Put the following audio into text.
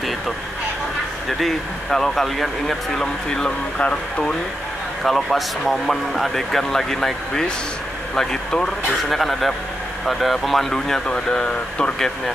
Itu. Jadi kalau kalian ingat film-film kartun, kalau pas momen adegan lagi naik bis, lagi tour, biasanya kan ada pemandunya tuh, ada tour guide-nya.